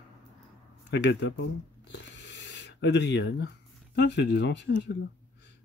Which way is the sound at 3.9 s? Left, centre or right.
Left.